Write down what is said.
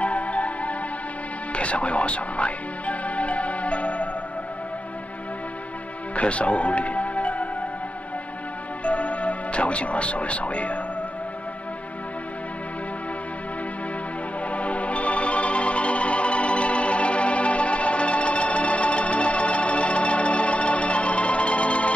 其實我又何嘗唔係？佢嘅手好暖，就好似我阿嫂嘅手一樣。